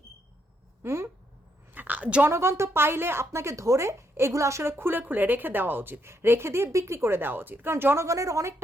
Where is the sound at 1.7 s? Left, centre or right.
Right.